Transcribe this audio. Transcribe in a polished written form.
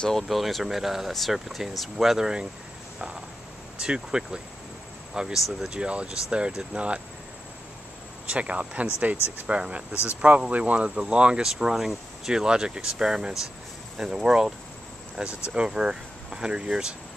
The old buildings are made out of that serpentine. It's weathering too quickly. Obviously, the geologists there did not check out Penn State's experiment. This is probably one of the longest running geologic experiments in the world, as it's over 100 years.